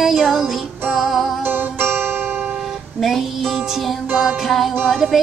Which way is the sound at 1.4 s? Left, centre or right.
Right.